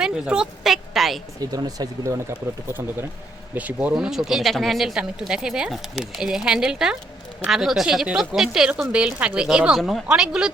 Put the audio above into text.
পেয়ে যাবেন। প্রত্যেকটাই। এই ধরনের সাইজগুলো অনেক কাপড় একটু পছন্দ করেন, বেশি বড় না, ছোট না, এই দেখেন হ্যান্ডেলটা আমি একটু দেখাই ভাইয়া। হ্যাঁ, জি। এই যে হ্যান্ডেলটা আর হচ্ছে এই যে সাথে এরকম প্রত্যেকটা এরকম বেল্ট থাকবে এবং ধরার জন্য। অনেকগুলো।